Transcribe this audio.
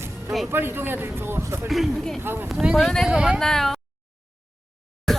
우리 빨리 이동해야 돼. 저거 빨리 다음에. 버연에서 만나요.